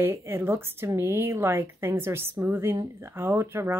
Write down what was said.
It looks to me like things are smoothing out around.